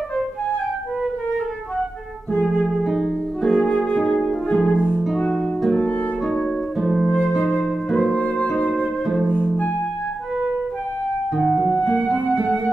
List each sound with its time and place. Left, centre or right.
2.6 s music: centre
3.4 s music: centre
7.5 s music: left
11.8 s music: left